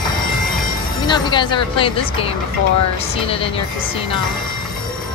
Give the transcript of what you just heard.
Let me know if you guys ever played this game before or seen it in your casino.